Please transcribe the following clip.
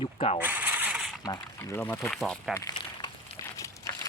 ยุคเก่า มาเดี๋ยวเรามาทดสอบกัน